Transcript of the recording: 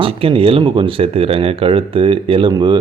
Chicken எலும்பு கொஞ்சம் சேர்த்துக்கிறாங்க. கழுத்து எலும்பு.